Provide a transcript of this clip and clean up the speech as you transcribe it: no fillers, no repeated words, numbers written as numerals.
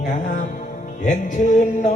งามเย็นชื่น